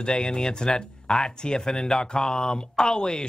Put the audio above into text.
Day on the internet at TFNN.com. Always.